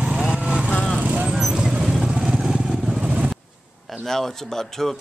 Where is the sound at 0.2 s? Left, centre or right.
Right.